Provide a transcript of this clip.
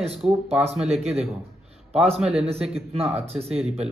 इसको पास में लेके देखो, पास में लेने से कितना अच्छे से रिपेल।